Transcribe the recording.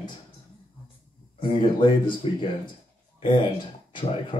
I'm gonna get laid this weekend and try.